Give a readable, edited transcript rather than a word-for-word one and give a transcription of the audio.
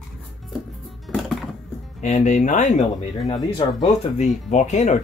And a 9mm. Now these are both of the Volcano